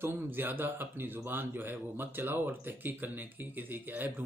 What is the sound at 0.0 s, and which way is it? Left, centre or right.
Speech, right.